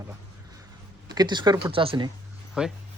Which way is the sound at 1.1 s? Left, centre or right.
Centre.